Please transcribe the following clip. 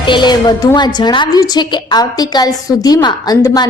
પટેલે વધુમાં જણાવ્યું છે કે આવતીકાલ સુધીમાં અંદમાન.